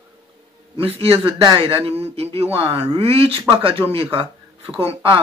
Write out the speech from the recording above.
Miss Hazel died and him did want reach back a Jamaica fi come.